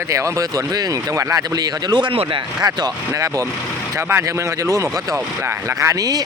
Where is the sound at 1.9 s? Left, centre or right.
Right.